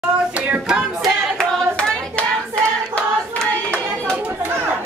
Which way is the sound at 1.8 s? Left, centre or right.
Centre.